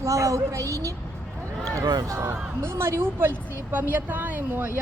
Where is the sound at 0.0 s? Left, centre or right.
Right.